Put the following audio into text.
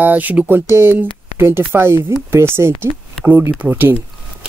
Should contain 25% crude protein.